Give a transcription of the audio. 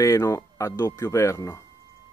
Freno a doppio perno.